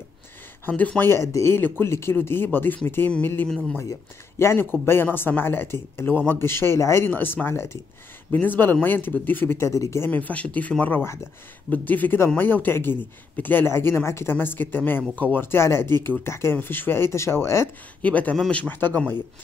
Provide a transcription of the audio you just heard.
هنضيف مية قد إيه لكل كيلو دقيق؟ بضيف 200 مللي من المية، يعني كوباية ناقصه معلقتين، اللي هو مج الشاي العادي ناقص معلقتين. بالنسبة للمية انت بتضيفي بالتدريج، يعني ما ينفعش تضيفي مرة واحدة، بتضيفي كده المية وتعجني، بتلاقي العجينة معاكي تماسكت تمام وكورتيها على ايديكي والكحكايه ما فيش فيها اي تشققات، يبقى تمام مش محتاجه مية.